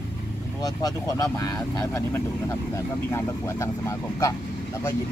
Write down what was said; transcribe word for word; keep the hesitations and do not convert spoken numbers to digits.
เพราะว่าเพราะทุกคนว่าหมาสายพันธุ์นี้มันดุนะครับ แต่ก็มีงานประกวดทางสมาคมก็เราก็ยิน